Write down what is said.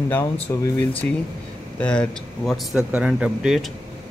Down, so we will see that what's the current update.